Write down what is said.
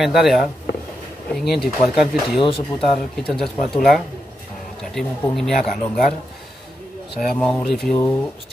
Komentar ya, ingin dibuatkan video seputar kitchen set spatula. Nah, jadi mumpung ini agak longgar, saya mau review.